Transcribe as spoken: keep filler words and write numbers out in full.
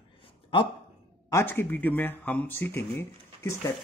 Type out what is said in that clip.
अब आज के वीडियो में हम सीखेंगे किस टाइप।